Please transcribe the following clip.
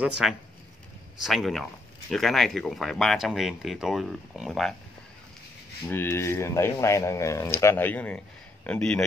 Rất xanh, xanh và nhỏ. Như cái này thì cũng phải 300.000 thì tôi cũng mới bán. Vì lấy hôm nay là người ta lấy đi lấy.